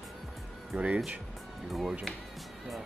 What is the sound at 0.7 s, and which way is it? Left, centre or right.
Speech, right.